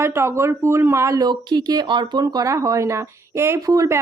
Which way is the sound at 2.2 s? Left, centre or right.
Right.